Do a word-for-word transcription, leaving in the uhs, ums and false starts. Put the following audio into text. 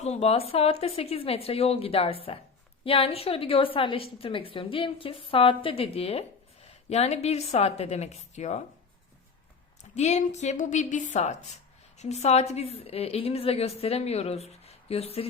Kaplumbağa saatte sekiz metre yol giderse. Yani şöyle bir görselleştirmek istiyorum. Diyelim ki saatte dediği, yani bir saatte demek istiyor. Diyelim ki bu bir, bir saat. Şimdi saati biz elimizle gösteremiyoruz. Gösterici.